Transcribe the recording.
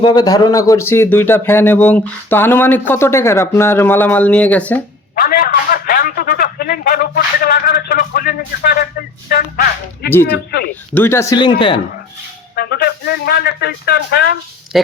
ভাবে ধারণা করছি দুইটা ফ্যান এবং তো আনুমানিক কত টাকার আপনার মালামাল নিয়ে গেছে? মানে আমার ফ্যান তো দুটো সিলিং ফ্যান উপর থেকে লাগানো ছিল, খুলে নিয়েছে স্যার, একটা স্ট্যান্ড ফ্যান। জি জি, দুইটা সিলিং ফ্যান, দুটো সিলিং ফ্যান, একটা স্ট্যান্ড ফ্যান।